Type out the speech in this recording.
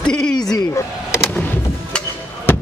Easy.